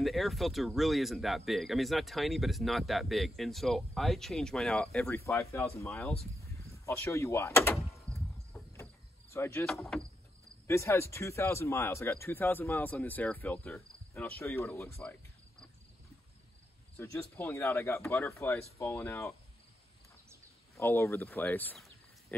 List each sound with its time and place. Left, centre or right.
0.0 s speech: centre
9.3 s speech: centre
16.9 s speech: centre
20.7 s speech: centre